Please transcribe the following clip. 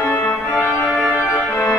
(no speech)